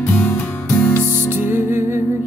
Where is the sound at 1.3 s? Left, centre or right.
Right.